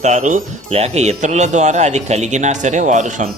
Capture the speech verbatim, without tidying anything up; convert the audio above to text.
లేక ఇతరుల ద్వారా అది కలిగినా సరే వారు.